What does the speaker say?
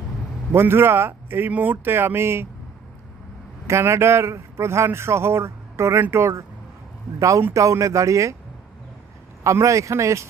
বন্ধুরা, এই মুহূর্তে আমি কানাডার প্রধান শহর টরন্টোর ডাউনটাউনে দাঁড়িয়ে। আমরা এখানে।